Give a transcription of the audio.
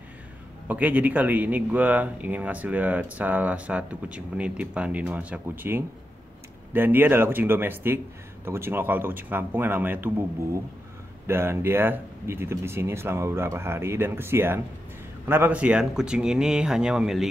Oke, jadi kali ini gue ingin ngasih lihat salah satu kucing penitipan di Nuansa Kucing. Dan dia adalah kucing domestik atau kucing lokal atau kucing kampung yang namanya Tububu. Dan dia dititip di sini selama beberapa hari dan kesian. Kenapa kesian? Kucing ini hanya memiliki